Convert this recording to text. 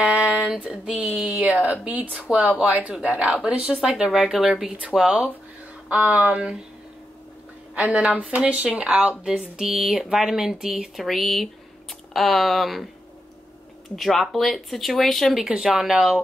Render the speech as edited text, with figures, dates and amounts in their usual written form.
And the B12, oh, I threw that out, but it's just like the regular B12. And then I'm finishing out this vitamin D3 droplet situation, because y'all know.